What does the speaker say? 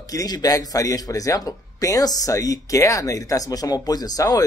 Que Lindbergh Farias, por exemplo, pensa e quer, né, ele está se mostrando uma oposição.